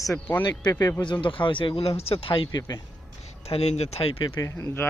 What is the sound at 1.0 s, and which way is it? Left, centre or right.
Speech, left.